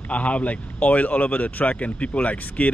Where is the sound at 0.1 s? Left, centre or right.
Left.